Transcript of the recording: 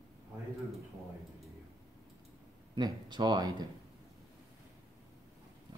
아이들도 저 아이들이에요. 네, 저 아이들.